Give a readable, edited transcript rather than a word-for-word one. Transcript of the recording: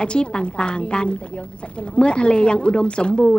อาชีพต่างๆกัน เมื่อทะเลยังอุดมสมบูรณ์